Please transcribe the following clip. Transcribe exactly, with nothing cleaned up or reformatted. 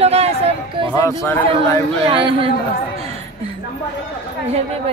बहुत सारे लोग आए हुए हैं।